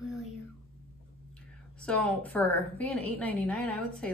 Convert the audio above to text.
So for being $8.99, I would say